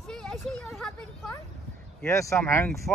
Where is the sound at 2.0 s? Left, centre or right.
Centre.